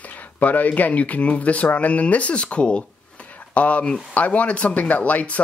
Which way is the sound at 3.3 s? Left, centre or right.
Left.